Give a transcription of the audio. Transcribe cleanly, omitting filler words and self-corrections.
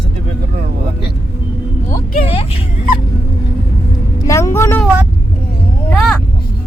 ಸತಿ ಬೇಕಾದ್ರೂ ನೋಡ್ಬೋದು. ಓಕೆ. ನಂಗೂನು.